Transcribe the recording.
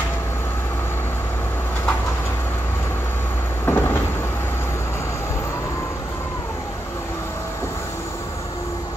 (no speech)